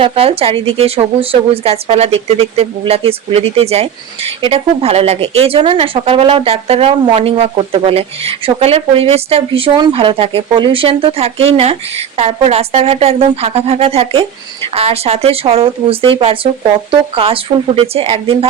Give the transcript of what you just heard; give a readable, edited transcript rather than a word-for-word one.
সকাল চারিদিকে সবুজ সবুজ গাছপালা দেখতে দেখতে বুবলাকে স্কুলে দিতে যায়, এটা খুব ভালো লাগে। এই জন্য না সকালবেলাও ডাক্তাররাও মর্নিং ওয়াক করতে বলে। সকালের পরিবেশটা ভীষণ ভালো থাকে, পলিউশন তো থাকেই না, তারপর রাস্তাঘাটও একদম ফাঁকা ফাঁকা থাকে, আর সাথে শরৎ, বুঝতেই পারছো কত কাশফুল ফুটেছে। একদিন।